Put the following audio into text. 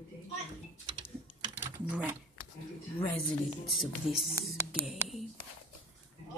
Residents of this game.